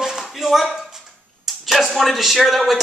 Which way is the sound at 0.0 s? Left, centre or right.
Centre.